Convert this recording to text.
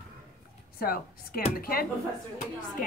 So scan the kid, scan.